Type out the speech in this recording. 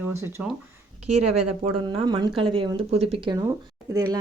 யோசித்தோம். கீரை விதை போடணுன்னா மண் கலவையை வந்து புதுப்பிக்கணும். இது.